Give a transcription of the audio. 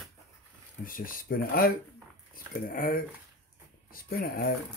Let's just spoon it out, spoon it out, spoon it out.